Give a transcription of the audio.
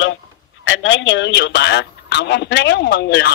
Luôn. Em thấy như ví dụ bà ổng nếu mà người họ.